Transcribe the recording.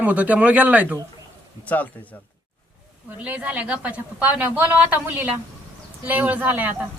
होतं, त्यामुळे गेलाय तो. चालतंय चालतंय. बरं, लय झाल्या गप्पा छप्पा पाहुण्या, बोलव आता मुलीला, लय वेळ झालाय आता.